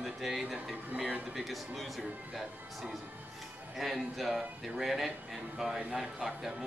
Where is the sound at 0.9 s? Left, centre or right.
Right.